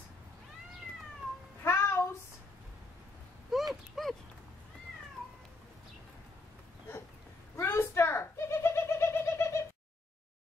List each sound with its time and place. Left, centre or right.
1.6 s music: left
3.5 s a sound: centre
7.5 s bird: left